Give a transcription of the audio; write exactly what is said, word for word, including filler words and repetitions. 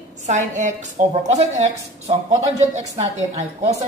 Sin x over cosine x. So, ang cotangent x natin ay cosine